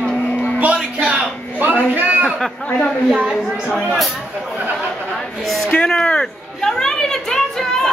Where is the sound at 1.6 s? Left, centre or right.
Right.